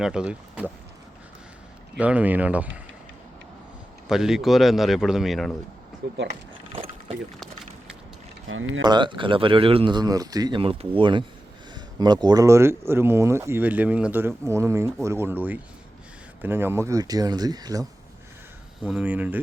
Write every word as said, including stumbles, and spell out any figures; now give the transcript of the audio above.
കേട്ടത്. ഇതാ, ഇതാണ് മീനാട്ടോ. പല്ലിക്കോര എന്നറിയപ്പെടുന്ന മീനാണിത്. സൂപ്പർ. നമ്മളെ കലാപരിപാടികൾ ഇന്നത്തെ നിർത്തി നമ്മൾ പോവാണ്. നമ്മളെ കൂടെ ഉള്ളവർ ഒരു മൂന്ന് ഈ വലിയ മീൻ, ഇങ്ങനത്തെ ഒരു മൂന്ന് മീൻ ഒരു കൊണ്ടുപോയി. പിന്നെ നമുക്ക് കിട്ടിയാണിത് എല്ലാം. മൂന്ന് മീനുണ്ട്.